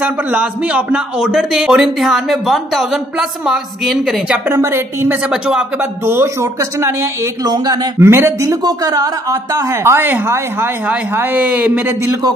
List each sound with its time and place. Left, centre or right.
0.0 s a man's voice: centre
4.5 s speech: right
5.3 s speech: centre
5.8 s a woman's voice: right
7.4 s speech: right
8.0 s a woman's voice: right
8.6 s a woman's voice: right